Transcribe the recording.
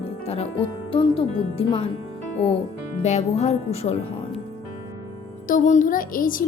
তারা অত্যন্ত বুদ্ধিমান ও ব্যবহার কুশল হন। তো বন্ধুরা, এই ছিল।